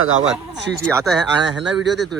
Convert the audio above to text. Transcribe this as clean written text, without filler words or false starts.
गावात. शी शी, आता ह्यांना व्हिडिओ देतो.